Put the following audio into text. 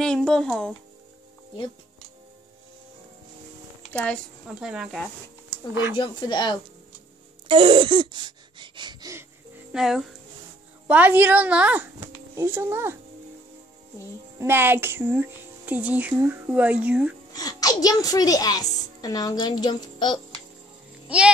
Name bumhole. Yep. Guys, I'm playing Minecraft. I'm going to jump for the O. No. Why have you done that? Who's done that? Me. Meg, who? Did you who? Who are you? I jumped through the S, and now I'm going to jump up. Yeah!